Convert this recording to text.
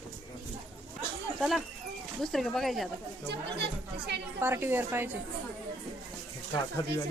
चला, दुसरे का बघायचे आता. पार्टी वेअर पाहिजे.